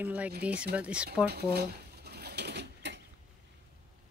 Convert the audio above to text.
Like this, but it's purple.